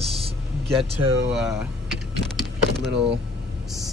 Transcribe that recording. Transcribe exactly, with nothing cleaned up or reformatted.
Ghetto uh, little.